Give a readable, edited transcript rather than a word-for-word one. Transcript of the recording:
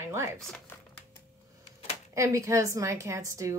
Lives. And because my cats do